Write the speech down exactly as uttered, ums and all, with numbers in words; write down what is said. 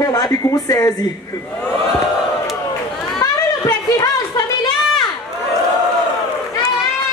Collab com o SESI. Barulho pra esse round, família! É!